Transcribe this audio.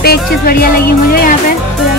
एक चीज़ बढ़िया लगी मुझे यहाँ पे।